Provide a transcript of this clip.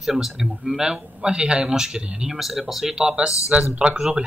كثير مسألة مهمة وما فيها أي مشكلة، يعني هي مسألة بسيطة بس لازم تركزوا.